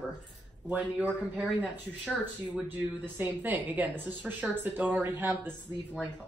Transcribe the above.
When you're comparing that to shirts, you would do the same thing. Again, this is for shirts that don't already have the sleeve length.